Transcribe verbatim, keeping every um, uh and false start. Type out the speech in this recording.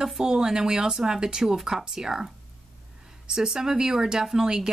The Fool, and then we also have the Two of Cups here. So some of you are definitely